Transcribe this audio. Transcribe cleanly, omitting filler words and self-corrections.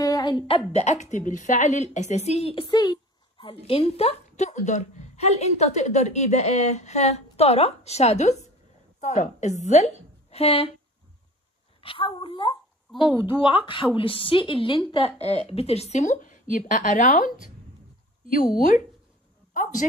فاعل، ابدا اكتب الفعل الأساسي see. هل انت تقدر، هل انت تقدر إيه بقى؟ ها، ترى shadows، ترى الظل، ها، حول موضوعك، حول الشيء اللي انت بترسمه، يبقى around your object.